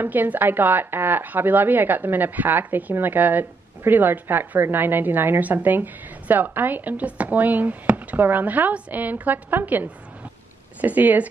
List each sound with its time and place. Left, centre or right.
0.0 s a woman's voice: right